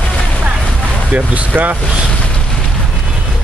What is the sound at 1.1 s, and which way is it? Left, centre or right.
Speech, right.